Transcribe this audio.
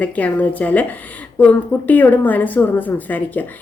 എന്തൊക്കെയാണെന്ന് വെച്ചാൽ, കുട്ടിയോട് മനസ്സ് തുറന്ന് സംസാരിക്കുക.